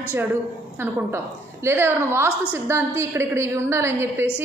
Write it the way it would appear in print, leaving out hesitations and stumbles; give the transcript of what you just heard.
ఇచ్చాడు అనుకుంటాం. లేదా ఎవరైనా వాస్తు సిద్ధాంతి ఇక్కడిక్కడ ఇవి ఉండాలని చెప్పేసి.